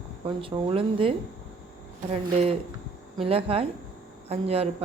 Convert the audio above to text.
கொஞ்சம் உளுந்து, 2 மிளகாய், 5-6.